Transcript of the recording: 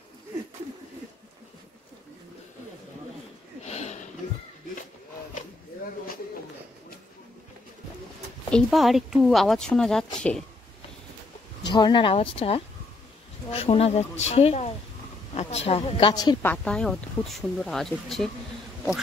এইবার একটু আওয়াজ শোনা যাচ্ছে, ঝর্ণার আওয়াজটা শোনা যাচ্ছে। আচ্ছা, গাছের পাতায় অদ্ভুত সুন্দর আওয়াজ হচ্ছে।